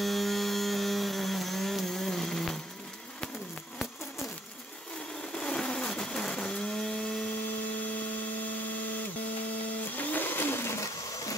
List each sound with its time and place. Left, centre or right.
0.0 s a sound: centre
5.3 s vehicle: centre
9.9 s blender: left